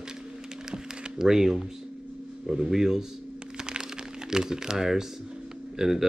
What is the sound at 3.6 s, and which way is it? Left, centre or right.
Crack, centre.